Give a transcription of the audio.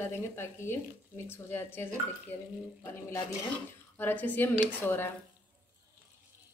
देंगे ताकि ये मिक्स हो जाए अच्छे से। देखिए अभी हम पानी मिला दिए हैं और अच्छे से ये मिक्स हो रहा है।